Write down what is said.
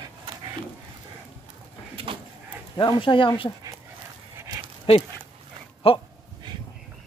Hayaan mo siya, hayaan mo siya. Hey! Ho!